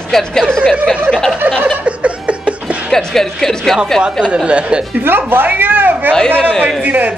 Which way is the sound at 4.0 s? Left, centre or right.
Right.